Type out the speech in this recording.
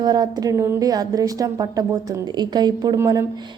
శివరాత్రి నుండి అదృష్టం పట్టబోతుంది. ఇక ఇప్పుడు మనం.